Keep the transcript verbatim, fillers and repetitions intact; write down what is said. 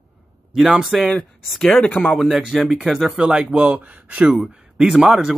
You know what I'm saying? Scared to come out with next gen because they feel like, well, shoot, these modders are